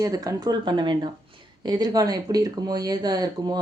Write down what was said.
அதை கண்ட்ரோல் பண்ண வேண்டாம். எதிர்காலம் எப்படி இருக்குமோ ஏதா இருக்குமோ.